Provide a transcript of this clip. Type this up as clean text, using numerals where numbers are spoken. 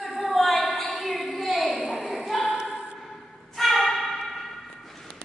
Good boy, right here, yay. Right here, jump. Out.